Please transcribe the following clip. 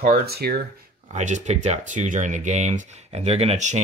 Cards here, I just picked out two during the games, and they're going to change.